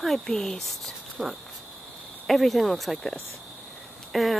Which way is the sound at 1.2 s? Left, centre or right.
Centre.